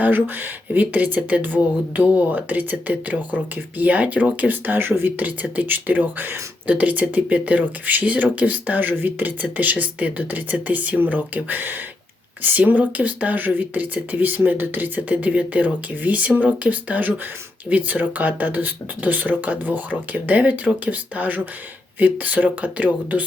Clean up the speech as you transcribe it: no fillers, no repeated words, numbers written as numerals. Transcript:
Стажу, від 32 до 33 років 5 років стажу, від 34 до 35 років 6 років стажу, від 36 до 37 років 7 років стажу, від 38 до 39 років 8 років стажу, від 40 до 42 років 9 років стажу, від 43 до